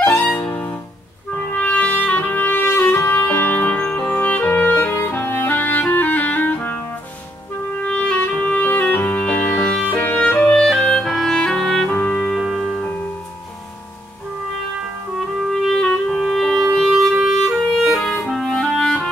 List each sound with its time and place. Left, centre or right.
0.0 s music: left
4.0 s clarinet: left
7.8 s clarinet: centre
12.4 s music: centre
15.1 s clarinet: centre